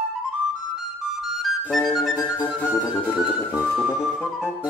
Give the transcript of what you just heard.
(no speech)